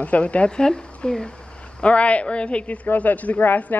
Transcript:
Is that what Dad said? Yeah. All right, we're going to take these girls out to the grass now.